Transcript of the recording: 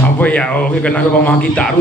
Apa ya, oh, kena rumah kita.